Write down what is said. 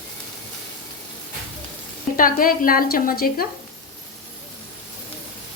टाकूया एक लाल चम्मच एक.